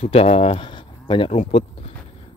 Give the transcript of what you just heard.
Sudah banyak rumput.